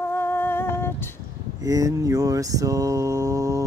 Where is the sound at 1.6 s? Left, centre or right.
Right.